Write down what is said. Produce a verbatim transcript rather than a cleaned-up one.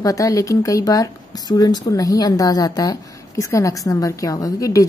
पता है, लेकिन कई बार स्टूडेंट्स को नहीं अंदाज आता है कि इसका नेक्स्ट नंबर क्या होगा, क्योंकि।